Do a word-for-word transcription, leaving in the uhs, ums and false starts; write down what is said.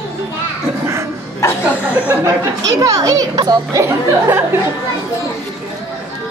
Eat, Kyle, eat!